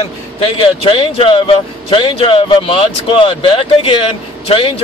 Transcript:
Take your train driver, Mod Squad, back again, train.